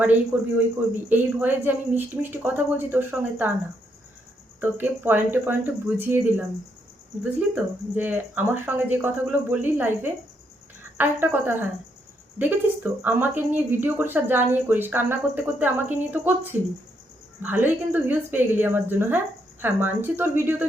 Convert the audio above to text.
এই করবি ওই করবি, এই ভয়ে যে আমি মিষ্টি মিষ্টি কথা বলছি তোর সঙ্গে তা না, তোকে পয়েন্টে পয়েন্টে বুঝিয়ে দিলাম, বুঝলি তো, যে আমার সঙ্গে যে কথাগুলো বললি লাইভে। আর একটা কথা, হ্যাঁ দেখেছিস তো আমাকে নিয়ে ভিডিও করিস আর যা নিয়ে করিস, কান্না করতে করতে আমাকে নিয়ে তো করছিলি, ভালোই কিন্তু ভিউজ পেয়ে গেলি আমার জন্য। হ্যাঁ হ্যাঁ মানছি তোর ভিডিওতে।